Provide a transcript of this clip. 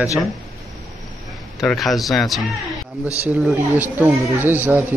छौँ, तर खाजा चाहिँ आएको छैन। हाम्रो सेलरोटी यस्तो हुँदो रहेछ है साथी।